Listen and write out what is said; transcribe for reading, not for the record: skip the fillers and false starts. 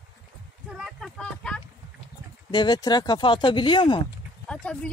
Tıra kafa atar. Deve tıra kafa atabiliyor mu? Atabiliyor.